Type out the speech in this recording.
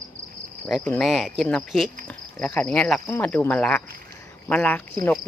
ไว้คุณแม่จิ้มน้ำพริก แล้วคราวนี้เราก็มาดูมะระ มะระขี้นก